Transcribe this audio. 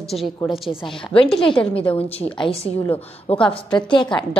Surgery కూడా చేశారట. Ventilator మీద ఉంచి ఐసీయూలో ఒక ప్రత్యేక